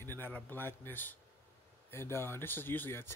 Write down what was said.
In and out of blackness. And this is usually a